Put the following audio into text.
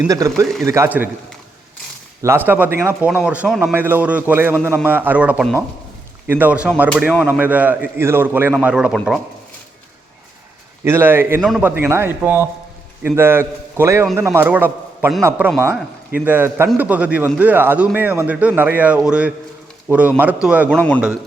இந்த ட்ரிப்பு இது காய்ச்சிருக்கு. லாஸ்ட்டாக பார்த்தீங்கன்னா போன வருஷம் நம்ம இதில் ஒரு கொலையை வந்து நம்ம அறுவடை பண்ணோம். இந்த வருஷம் மறுபடியும் நம்ம இதில் ஒரு கொலையை நம்ம அறுவடை பண்ணுறோம். இதில் என்னொன்று பார்த்தீங்கன்னா, இப்போ இந்த கொலையை வந்து நம்ம அறுவடை பண்ண அப்புறமா இந்த தண்டு பகுதி வந்து அதுவுமே வந்துட்டு நிறைய ஒரு மருத்துவ குணம் கொண்டது.